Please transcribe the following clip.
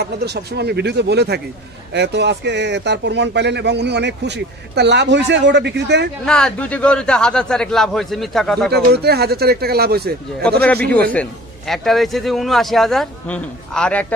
আপনাদের সবসময় আমি ভিডিওতে বলে থাকি। তো আজকে তার প্রমাণ পাইলেন এবং উনি অনেক খুশি। তা লাভ হয়েছে গরুটা বিক্রিতে? না, দুটি গরুতে 4,000 লাভ হয়েছে, মিথ্যা কথা। দুইটা গরুতে 4,000 টাকা লাভ হয়েছে। কত টাকা বিক্রি করছেন? একটা হয়েছে যে 79,000 আর একটা।